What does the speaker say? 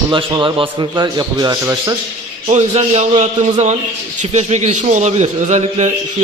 Çapullaşmalar, baskınlıklar yapılıyor arkadaşlar. O yüzden yavru attığımız zaman çiftleşme girişimi olabilir. Özellikle şu